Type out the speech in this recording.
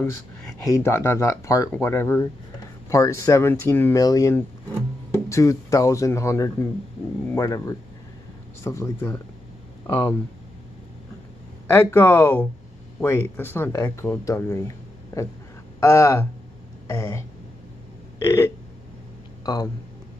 Hey dot dot dot part whatever, part 17 million 2,100 whatever, stuff like that. Echo. Wait, that's not Echo, dummy.